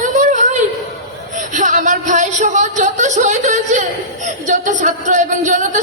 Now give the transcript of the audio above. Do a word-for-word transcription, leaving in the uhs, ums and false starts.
আমার ভাই, আমার ভাই সহ যত শহীদ হয়েছে, যত ছাত্র এবং জনতা।